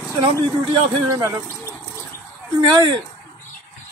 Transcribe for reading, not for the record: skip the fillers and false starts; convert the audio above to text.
ကျွန်တော်ပြည်သူတယောက်ဖြစ်နေမယ်လို့သူများရဲ့။